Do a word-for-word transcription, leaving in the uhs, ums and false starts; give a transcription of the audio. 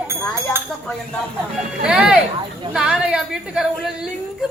நான் அந்த பையன் தான். ஏய், நானே என் வீட்டுக்கார உள்ள லிங்க்.